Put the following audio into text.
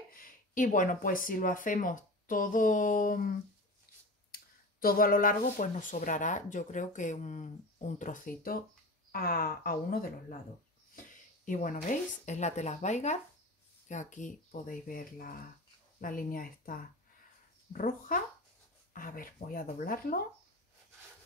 Y bueno, pues si lo hacemos todo a lo largo, pues nos sobrará, yo creo que un trocito a uno de los lados. Y bueno, ¿veis? Es la tela Zweigart, que aquí podéis ver la línea esta roja. A ver, voy a doblarlo.